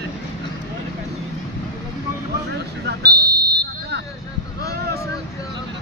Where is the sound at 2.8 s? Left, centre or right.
Right.